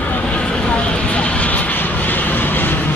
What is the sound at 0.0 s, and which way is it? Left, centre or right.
Vehicle, centre.